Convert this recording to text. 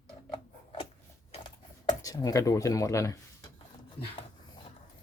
ช่างก็ดูจนหมดแล้วนะ